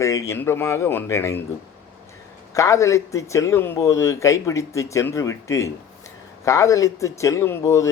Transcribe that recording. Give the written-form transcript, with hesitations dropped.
இன்பமாக ஒன்றிணைந்து. காதலித்து செல்லும்போது கைப்பிடித்து சென்று விட்டு, காதலித்து செல்லும்போது.